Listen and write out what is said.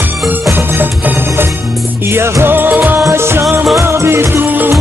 यहोवा शामा भी तू।